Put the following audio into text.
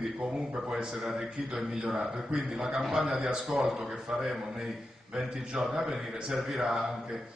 Comunque può essere arricchito e migliorato, e quindi la campagna di ascolto che faremo nei 20 giorni a venire servirà anche